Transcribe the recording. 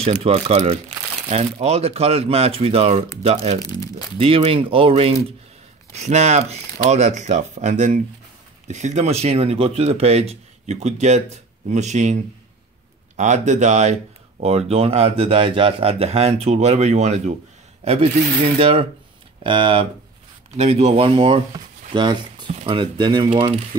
To our colors, and all the colors match with our D-ring, O-ring, snaps, all that stuff. And then this is the machine. When you go to the page, you could get the machine, add the die, or don't add the die, just add the hand tool, whatever you want to do. Everything's in there. Let me do one more, just on a denim one.